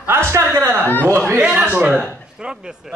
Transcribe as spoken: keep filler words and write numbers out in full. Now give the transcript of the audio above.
Ашкар. Вот, видишь, он говорит.